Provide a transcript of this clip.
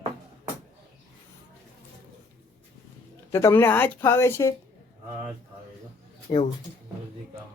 તો તમને આ જ ફાવે છે? હા, જ ફાવે છે. એવું. દરજી કામ.